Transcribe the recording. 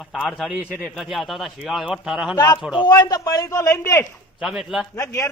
ટાળ ચડી છે એટલાથી આવતા હતા, શિયાળો એવો ઠરહન ના છોડો. તાપવું હોય ને તો બળી તો લઈને બેસ. ચમ એટલે? ને ઘેર.